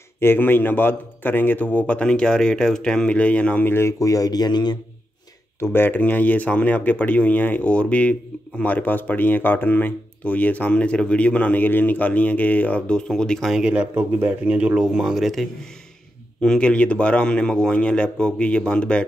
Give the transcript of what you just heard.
एक महीना बाद करेंगे तो वो पता नहीं क्या रेट है, उस टाइम मिले या ना मिले कोई आइडिया नहीं है। तो बैटरियाँ ये सामने आपके पड़ी हुई हैं और भी हमारे पास पड़ी हैं कार्टन में। तो ये सामने सिर्फ वीडियो बनाने के लिए निकाली हैं कि आप दोस्तों को दिखाएं कि लैपटॉप की बैटरियाँ जो लोग मांग रहे थे उनके लिए दोबारा हमने मंगवाई हैं लैपटॉप की। ये बंद बैटरी।